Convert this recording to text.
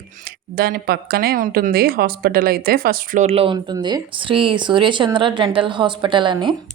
దాని పక్కనే ఉంటుంది హాస్పిటల్ అయితే, ఫస్ట్ ఫ్లోర్లో ఉంటుంది శ్రీ సూర్యచంద్ర డెంటల్ హాస్పిటల్ అని.